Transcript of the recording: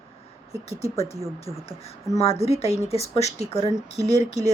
हे किती पतियोग्य होतं. आणि माधुरीताईंनी ते स्पष्टीकरण क्लिअर क्लिअर.